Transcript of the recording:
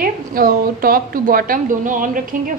और top to bottom दोनों on रखेंगे।